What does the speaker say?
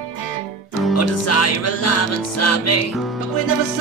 Oh, desire alive inside me, but we never.